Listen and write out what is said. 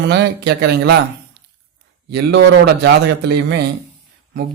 கேட்குறீங்களா? எல்லோரோட ஜாதகத்திலையுமே.